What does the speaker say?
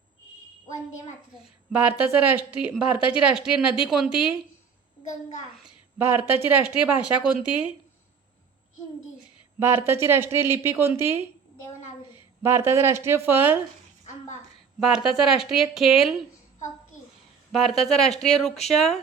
वंदे मातरम. भारताची राष्ट्रीय नदी कोणती? गंगा. भारताची राष्ट्रीय भाषा कोणती? हिंदी. भारताची राष्ट्रीय लिपी कोणती? देवनागरी. भारताचं राष्ट्रीय फळ? आंबा. भारताचा राष्ट्रीय खेळ? हॉकी. भारताचा राष्ट्रीय वृक्ष?